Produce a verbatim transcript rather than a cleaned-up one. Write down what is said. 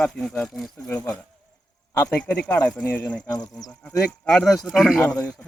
कातींचा तुम्ही सगळं बघा. आता हे कधी काढायचं नियोजन आहे कांदा तुमचा? आता एक आठ दहा दिवसात काढून घ्यावं. आठ दहा दिवसात.